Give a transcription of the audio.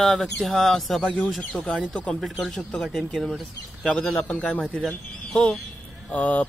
व्यक्ती हा सहभागी होऊ शकतो का आणि तो कंप्लीट करू शकतो का 10 किलोमीटर्स? त्याबद्दल आपण काय माहिती द्याल? हो.